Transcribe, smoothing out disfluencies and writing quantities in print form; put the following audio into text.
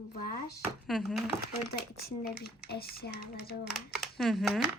Var. Burada içinde bir eşyaları var. Hı.